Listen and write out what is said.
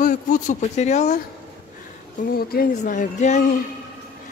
Квуцу потеряла. Вот, я не знаю, где они.